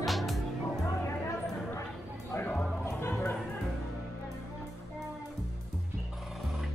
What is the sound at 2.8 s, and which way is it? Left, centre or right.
Music, left.